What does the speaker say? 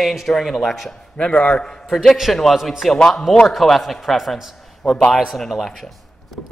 Change during an election. Remember, our prediction was we'd see a lot more coethnic preference or bias in an election.